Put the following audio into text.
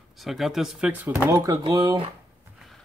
So I got this fixed with Loka glue.